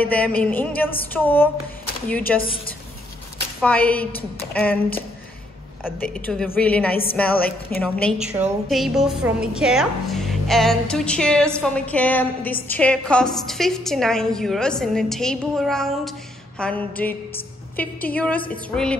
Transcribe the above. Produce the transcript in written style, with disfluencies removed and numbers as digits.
Them in Indian store. You just fire it and it will be really nice smell, like, you know, natural. Table from IKEA and two chairs from IKEA. This chair cost 59 euros and the table around 150 euros. It's really